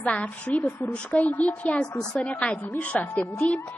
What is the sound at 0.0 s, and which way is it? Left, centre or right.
A child's voice, centre.